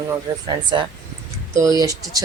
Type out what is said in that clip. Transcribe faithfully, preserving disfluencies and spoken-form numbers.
ನೋಡ್ರಿ ಫ್ರೆಂಡ್ಸ. ತೋ ಎಷ್ಟು.